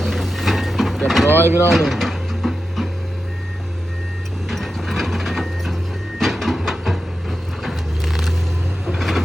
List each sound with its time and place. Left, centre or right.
0.0 s vehicle: centre
1.3 s speech: right
1.7 s printer: centre
4.4 s printer: centre
6.1 s vehicle: centre